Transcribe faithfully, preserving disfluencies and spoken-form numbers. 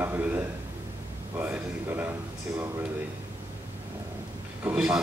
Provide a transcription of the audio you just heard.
Happy with it, but it didn't go down too well really. Um, a couple of times.